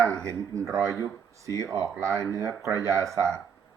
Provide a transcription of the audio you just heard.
างเห็นเป็นรอยยุบสีออกลายเนื้อกระยาสารท